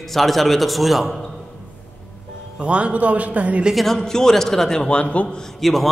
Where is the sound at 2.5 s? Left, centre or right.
Right.